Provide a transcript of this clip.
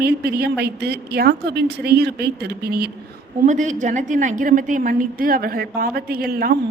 மேல் பிரியம் வைத்து யாக்கோபின் சிறையிருப்பை திருப்பினீர். உமது ஜனத்தின் அக்கிரமத்தை மன்னித்து அவர்கள் பாவத்தையெல்லாம்.